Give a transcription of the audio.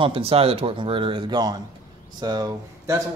Pump inside the torque converter is gone. So that's what